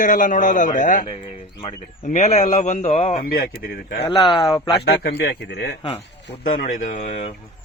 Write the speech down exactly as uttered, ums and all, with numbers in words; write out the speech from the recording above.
ಎಲ್ಲ ನೋಡೋದಾದ್ರೆ ಇದ್ ಮಾಡಿದ್ರಿ. ಮೇಲೆ ಎಲ್ಲ ಬಂದು ಕಂಬಿ ಹಾಕಿದಿರಿ ಇದಕ್ಕೆ. ಎಲ್ಲ ಪ್ಲಾಸ್ಟಿಕ್. ಅಡ್ಡ ಕಂಬಿ ಹಾಕಿದಿರಿ. ಹಾ. ಉದ್ದ ನೋಡಿ ಇದು.